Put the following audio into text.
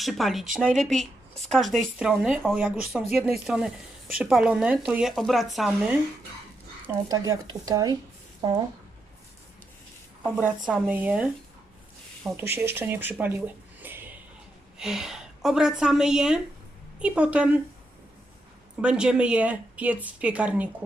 Przypalić. Najlepiej z każdej strony. O, jak już są z jednej strony przypalone, to je obracamy. O, tak jak tutaj. O. Obracamy je. O, tu się jeszcze nie przypaliły. Obracamy je i potem będziemy je piec w piekarniku.